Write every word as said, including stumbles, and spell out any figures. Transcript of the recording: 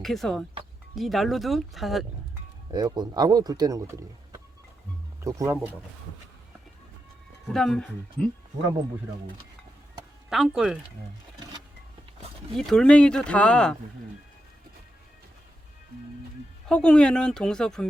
그래서 이 난로도 다 에어컨 아궁이 불 떼는 것들이에요. 저 굴 한번 봐봐. 그다음 굴, 굴. 굴 한번 보시라고. 땅굴. 네. 이 돌멩이도 다 허공에는 동서 분.